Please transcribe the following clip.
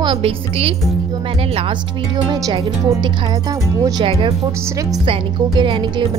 Basically जो मैंने last video में जयगढ़ फोर्ट दिखाया था, वो जयगढ़ फोर्ट सिर्फ सैनिकों के रहने के लिए।